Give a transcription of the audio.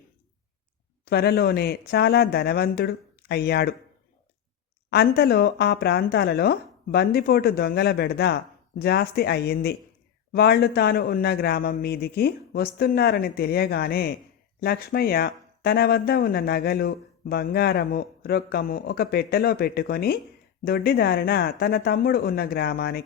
త్వరలోనే చాలా ధనవంతుడు అయ్యాడు. అంతలో ఆ ప్రాంతాలలో బందిపోటు దొంగల బెడద జాస్తి అయ్యింది. వాళ్ళు తాను ఉన్న గ్రామం మీదికి వస్తున్నారని తెలియగానే లక్ష్మయ్య తన వద్ద ఉన్న నగలు, బంగారము, రొక్కము ఒక పెట్టెలో పెట్టుకొని దొడ్డిదారిన తన తమ్ముడు ఉన్న గ్రామానికి.